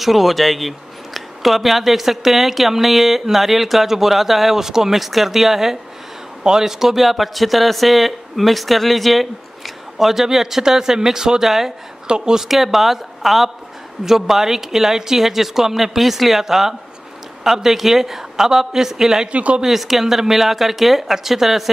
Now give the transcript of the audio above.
शुरू हो जाएगी। तो आप यहाँ देख सकते हैं कि हमने ये नारियल का जो बुरादा है उसको मिक्स कर दिया है और इसको भी आप अच्छी तरह से मिक्स कर लीजिए। और जब ये अच्छी तरह से मिक्स हो जाए तो उसके बाद आप जो बारीक इलायची है जिसको हमने पीस लिया था, अब देखिए, अब आप इस इलायची को भी इसके अंदर मिला करके अच्छी तरह से।